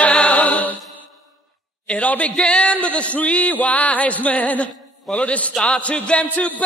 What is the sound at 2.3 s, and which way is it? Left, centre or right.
Speech, left.